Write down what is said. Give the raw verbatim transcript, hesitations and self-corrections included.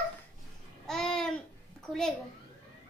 Ем, колего.